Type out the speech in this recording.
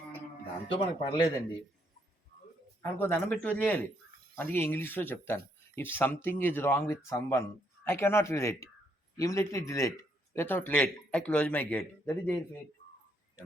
దాంతో మనకు పర్లేదండి అనుకో, దండం పెట్టి వదిలేయాలి. అందుకే ఇంగ్లీష్లో చెప్తాను, if something is wrong with someone I cannot relate, immediately delete, without late I close my gate, that is their fate.